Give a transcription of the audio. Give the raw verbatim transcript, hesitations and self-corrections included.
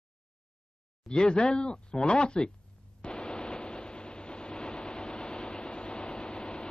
Diesel sont lancés.